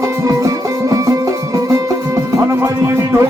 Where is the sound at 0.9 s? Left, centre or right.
Right.